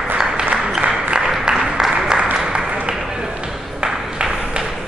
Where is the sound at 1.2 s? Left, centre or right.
Centre.